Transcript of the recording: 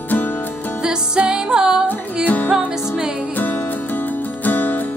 The same heart you promised me.